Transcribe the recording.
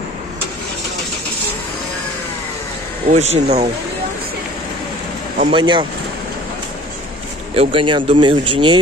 Hoje não. Amanhã eu ganhando meu dinheiro.